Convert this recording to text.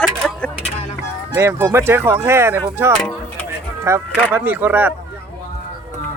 เนี่ยผมมาเจอของแท้เนี่ยผมชอบ ครับชอบผัดหมี่โคราช